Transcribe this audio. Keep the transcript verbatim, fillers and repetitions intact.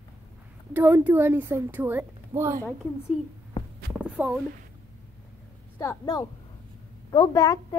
Don't do anything to it. Why? I can see the phone. Stop. No. Go back there.